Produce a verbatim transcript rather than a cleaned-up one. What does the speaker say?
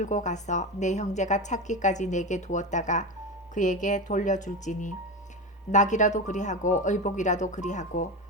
끌고 가서 네 형제가 찾기까지 네게 두었다가 그에게 돌려줄지니 나귀라도 그리하고 의복이라도 그리하고.